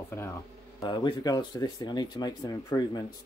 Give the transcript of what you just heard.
An hour. With regards to this thing, I need to make some improvements.